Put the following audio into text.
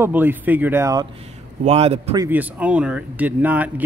Probably figured out why the previous owner did not